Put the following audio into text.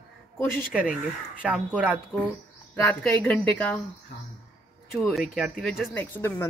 कोशिश करेंगे शाम को, रात को, रात का 1 घंटे का चू की आरती, just next to the.